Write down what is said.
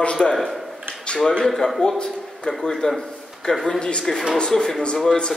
Освобождает человека от какой-то, как в индийской философии называется,